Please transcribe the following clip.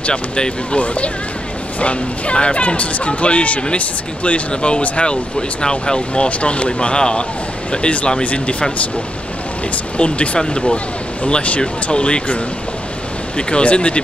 Hijab and David Wood, and I have come to this conclusion, and this is a conclusion I've always held, but it's now held more strongly in my heart, that Islam is indefensible. It's undefendable unless you're totally ignorant, because in the